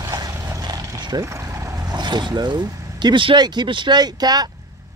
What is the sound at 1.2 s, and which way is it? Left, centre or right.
Speech, right.